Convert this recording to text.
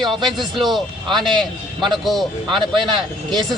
ఆఫెన్సెస్లో మనకు ఆయన పైన కేసెస్.